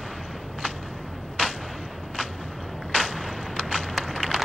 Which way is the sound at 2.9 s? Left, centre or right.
Centre.